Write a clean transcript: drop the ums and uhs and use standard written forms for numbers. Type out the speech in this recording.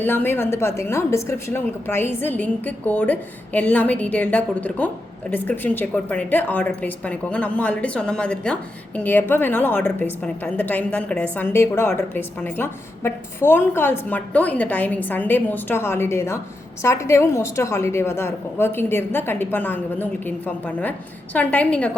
எல்லாமே வந்து பார்த்திங்கன்னா டிஸ்கிரிப்ஷனில் உங்களுக்கு ப்ரைஸு, லிங்க்கு, கோடு எல்லாமே டீட்டெயில்டாக கொடுத்துருக்கோம். Description check out பண்ணிவிட்டு ஆர்டர் ப்ளேஸ் பண்ணிக்கோங்க. நம்ம ஆல்ரெடி சொன்ன மாதிரி தான், நீங்கள் எப்போ வேணாலும் ஆர்டர் ப்ளேஸ் பண்ணிக்கலாம். இந்த டைம் தான் கிடையாது, சண்டே கூட ஆர்டர் ப்ளேஸ் பண்ணிக்கலாம். But phone calls மட்டும் இந்த டைமிங், சண்டே மோஸ்ட்டாக ஹாலிடே தான், சாட்டர்டேவும் மோஸ்ட்டாக ஹாலிடேவாக தான் இருக்கும். ஒர்க்கிங் டே இருந்தால் கண்டிப்பாக நாங்கள் வந்து உங்களுக்கு இன்ஃபார்ம் பண்ணுவேன். ஸோ அந்த டைம் நீங்கள்